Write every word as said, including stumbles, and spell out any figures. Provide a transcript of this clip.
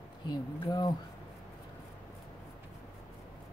Here we go.